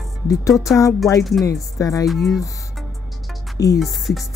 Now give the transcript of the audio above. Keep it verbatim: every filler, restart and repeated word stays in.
The total wideness that I use is sixty.